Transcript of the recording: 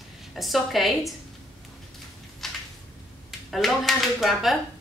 A sock aid, a long-handled grabber.